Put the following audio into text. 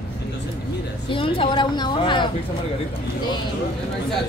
Tiene un sabor a una hoja. Ah, pizza margarita. De...